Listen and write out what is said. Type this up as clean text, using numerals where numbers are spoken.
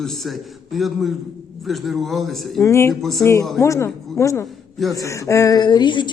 Це. Ну, я думаю, ви ж не ругалися і Ні, не посилали ні. Можна? нікуди. Можна? Я це тобі так думаю. Ріжуть.